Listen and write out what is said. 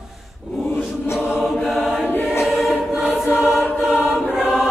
Уж много лет назад там.